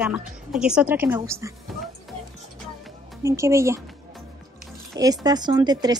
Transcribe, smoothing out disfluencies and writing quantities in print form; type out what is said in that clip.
Gama. Aquí es otra que me gusta. Ven qué bella. Estas son de 3.